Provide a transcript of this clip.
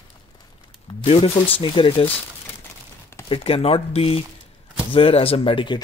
Beautiful sneaker it is. It cannot be wear as a medicated.